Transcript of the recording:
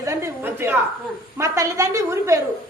తల్లిదండ్రి ఊరి పేరు. మా తల్లిదండ్రి ఊరి పేరు.